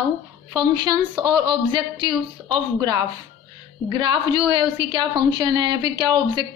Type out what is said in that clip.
Functions और objectives of graph. Graph जो है उसकी क्या फंक्शन है या फिर क्या ऑब्जेक्टिव।